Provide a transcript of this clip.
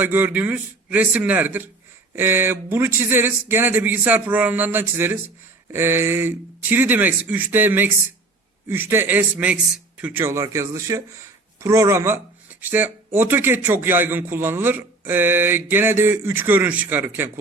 Gördüğümüz resimlerdir. Bunu çizeriz. Genelde bilgisayar programlarından çizeriz. 3D Max, 3D Max, 3ds Max Türkçe olarak yazılışı programı. İşte AutoCAD çok yaygın kullanılır. Genelde 3 görünüş çıkarırken.